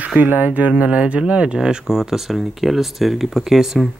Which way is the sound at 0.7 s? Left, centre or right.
Right.